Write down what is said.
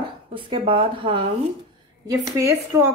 उसके बाद हम ये फेस स्ट्रॉ।